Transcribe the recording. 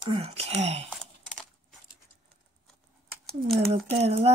Okay. A little bit of